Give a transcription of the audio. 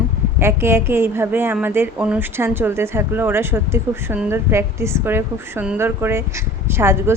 একে একে এইভাবে আমাদের অনুষ্ঠান চলতে থাকলো। ওরা সত্যি খুব সুন্দর প্র্যাকটিস করে খুব সুন্দর করে সাজগোজ।